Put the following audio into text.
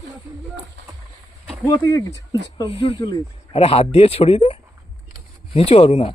কোথা থেকে ঝাপজোর চলে এসেছে। আরে হাত দিয়ে ছড়িয়ে দে, নিচু অরুণা।